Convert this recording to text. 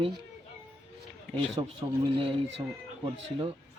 এইসব সব মিলে এইসব করছিল।